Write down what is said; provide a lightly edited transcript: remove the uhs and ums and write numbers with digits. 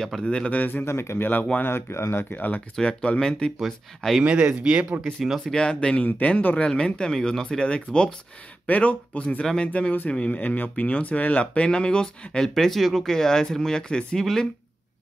A partir de la 360 me cambié a la One, a la que estoy actualmente. Y pues ahí me desvié porque si no sería de Nintendo realmente, amigos, no sería de Xbox. Pero pues sinceramente, amigos, en mi opinión se vale la pena, amigos. El precio yo creo que ha de ser muy accesible.